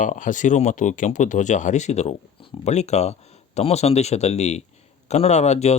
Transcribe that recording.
ಹಸಿರು ಮತ್ತು ಕೆಂಪು ಧ್ವಜ ಹಾರಿಸಿದರು. ಬಳಿಕ ತಮ್ಮ ಸಂದೇಶದಲ್ಲಿ ಕನ್ನಡ ರಾಜ್ಯ.